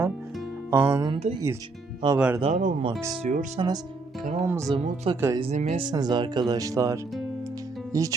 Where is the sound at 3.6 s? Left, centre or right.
Right.